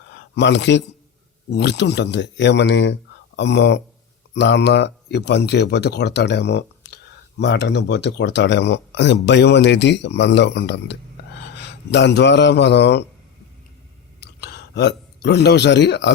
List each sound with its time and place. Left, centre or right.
0.1 s speech: left
14.2 s speech: left